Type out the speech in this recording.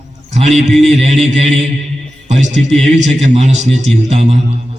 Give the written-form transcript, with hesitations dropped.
ખાણી પીણી, રહેણી કહેણી પરિસ્થિતિ એવી છે કે માણસને ચિંતામાં.